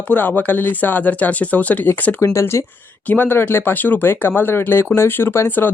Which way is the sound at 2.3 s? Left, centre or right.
Left.